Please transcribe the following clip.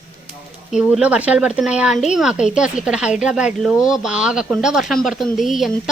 మీ ఊర్లో వర్షాలు పడుతున్నాయా అండి? మాకైతే అసలు ఇక్కడ హైదరాబాద్లో బాగకుండా వర్షం పడుతుంది. ఎంత